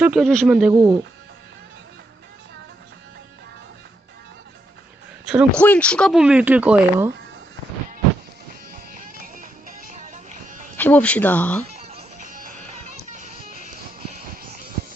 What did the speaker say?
껴주시면 되고, 저는 코인 추가 보물 낄 거예요. 해봅시다.